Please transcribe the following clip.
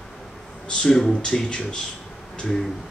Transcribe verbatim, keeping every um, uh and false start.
Suitable teachers to.